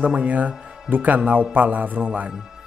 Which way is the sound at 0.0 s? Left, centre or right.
Right.